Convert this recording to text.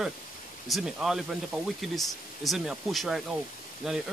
Earth. You see me? All different type of wickedness, you see me, I push right now in the